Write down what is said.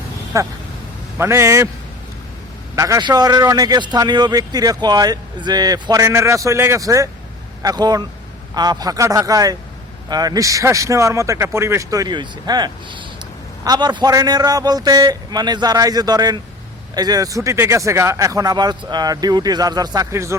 মানে ঢাকা শহরের অনেকে স্থানীয় ব্যক্তিরা কয় যে ফরেনাররা চলে গেছে, এখন ফাঁকা ঢাকায় নিঃশ্বাস নেওয়ার মতো একটা পরিবেশ তৈরি হয়েছে। হ্যাঁ, আবার ফরেনাররা বলতে মানে যারা এই যে ধরেন এই যে ছুটিতে গেছে গা, এখন আবার ডিউটি যার যার চাকরির জন্য।